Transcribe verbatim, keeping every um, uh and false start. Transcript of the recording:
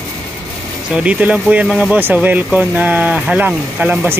So dito lang po yan mga boss sa Wilcon uh, Halang, Calamba.